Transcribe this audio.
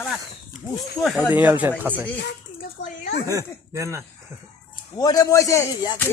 এই যে ইমাম সাহেব খাচ্ছে। ওটা মইছে।